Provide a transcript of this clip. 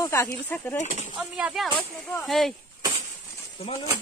Kaki bwsa kwrwi. Hey.